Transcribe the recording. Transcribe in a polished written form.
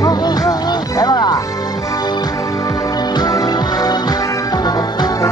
Et voilà.